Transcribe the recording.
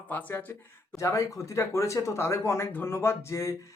পাশে আছে। যারা এই ক্ষতিটা করেছে তো তাদেরকে অনেক ধন্যবাদ যে।